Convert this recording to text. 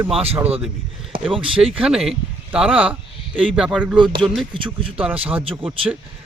মা সারদা দেবী, এবং সেইখানে তারা এই ব্যাপারগুলোর জন্য কিছু কিছু তারা সাহায্য করছে।